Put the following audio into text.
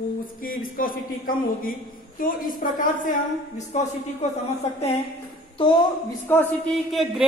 उसकी विस्कोसिटी कम होगी। तो इस प्रकार से हम विस्कोसिटी को समझ सकते हैं। तो विस्कोसिटी के।